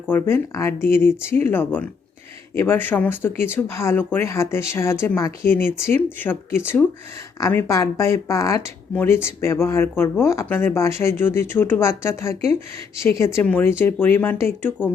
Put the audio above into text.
করবেন। আর দিয়ে দিচ্ছি লবণ। এবার সমস্ত কিছু ভালো করে হাতের সাহায্যে মাখিয়ে নিচ্ছি। সব কিছু আমি part by part মরিচ ব্যবহার করব। আপনাদের বাসায় যদি ছোট বাচ্চা থাকে সেক্ষেত্রে মরিচের পরিমাণটা একটু কম।